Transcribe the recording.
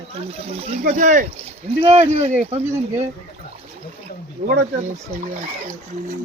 తీసుకొచ్చాయి. ఎందుకు పంపించడానికి? నువ్వు కూడా వచ్చావు.